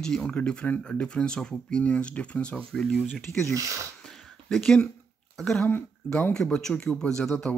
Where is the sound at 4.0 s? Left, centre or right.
Centre.